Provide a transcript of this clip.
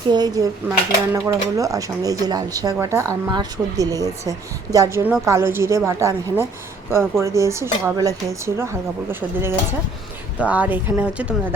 এই যে মাংস রান্না করা হলো, আর সঙ্গে এই যে লাল শাক বাটা, আর মার সর্দি লেগেছে, যার জন্য কালো জিরে বাটা আমি এখানে করে দিয়েছি। সকালবেলা খেয়েছিল, হালকা ফুলকা সর্দি লেগেছে। তো আর এখানে হচ্ছে তোমাদের।